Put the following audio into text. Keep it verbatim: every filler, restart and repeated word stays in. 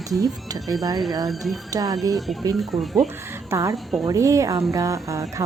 Gift. এবার গিফটটা আগে ওপেন করব, তারপরে আমরা।